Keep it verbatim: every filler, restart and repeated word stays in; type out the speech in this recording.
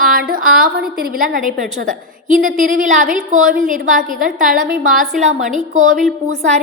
ஆண்டு ஆவணி திருவிழா நடைபெற்றது. இந்த திருவிழாவில் கோவில் நிர்வாகிகள் தலைமை மாசிலாமணி, கோவில் பூசாரி.